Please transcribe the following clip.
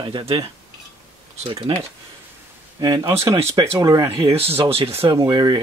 That there, soaking that. And I'm just going to inspect all around here. This is obviously the thermal area.